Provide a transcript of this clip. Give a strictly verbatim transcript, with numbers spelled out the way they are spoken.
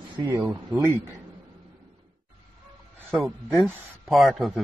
Seal leak. So this part of the